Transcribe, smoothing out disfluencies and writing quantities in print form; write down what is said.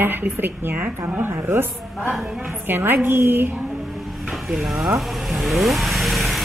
Listriknya kamu harus scan lagi. Di lock, lalu.